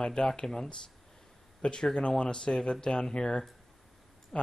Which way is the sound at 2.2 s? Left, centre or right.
Left.